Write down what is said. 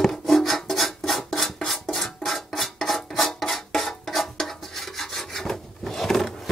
(no speech)